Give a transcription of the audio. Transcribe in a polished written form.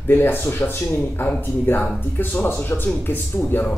delle associazioni antimigranti, che sono associazioni che studiano.